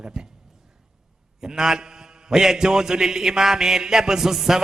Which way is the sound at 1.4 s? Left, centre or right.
Centre.